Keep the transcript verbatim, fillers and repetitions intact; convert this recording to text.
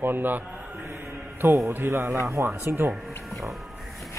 Còn uh, thổ thì là là hỏa sinh thổ. Đó.